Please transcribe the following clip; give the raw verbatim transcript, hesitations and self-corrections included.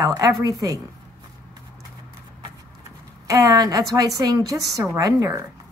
Everything. And that's why it's saying just surrender.